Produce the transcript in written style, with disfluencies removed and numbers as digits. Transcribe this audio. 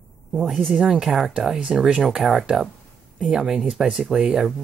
Well, he's his own character. He's an original character. I mean, he's basically a